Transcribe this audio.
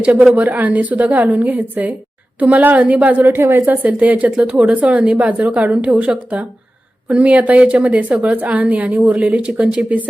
त्याच्याबरोबर आळणी सुद्धा घालून घ्यायचंय. तुम्हाला आळणी बाजूला ठेवायचं असेल तर याच्यातलं थोडंसं अळणी बाजूला काढून ठेवू शकता, पण मी आता याच्यामध्ये सगळंच आळणी आणि उरलेले चिकनचे पीस.